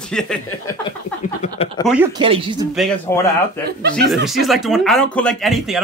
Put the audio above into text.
Who are you kidding? She's the biggest hoarder out there. She's like the one, I don't collect anything. I